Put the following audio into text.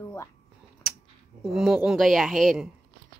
Huwag mo kong gayahin.